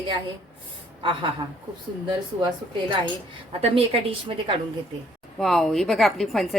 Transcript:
आहे. आहा हा, खूप सुंदर सुवास सुटलेला आहे. आता मी एका डिशमध्ये काढून घेते. वाव, हे बघा आपली फणसा.